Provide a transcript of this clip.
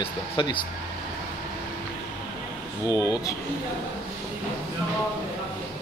Место. Садись. Вот.